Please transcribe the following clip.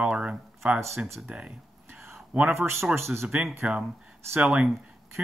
$1.05 a day. One of her sources of income, selling